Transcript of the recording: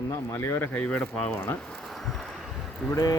മലയോര ഹൈവേയുടെ ഭാഗമാണ്. ഇവിടെ.